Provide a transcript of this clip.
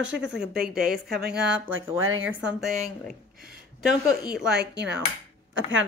Especially if it's like a big day is coming up, like a wedding or something. Like, don't go eat like, you know, a pound.